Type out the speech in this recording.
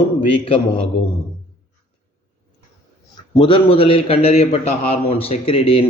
வீக்கமாகும். முதன் முதலில் கண்டறியப்பட்ட ஹார்மோன் செக்ரிடின்.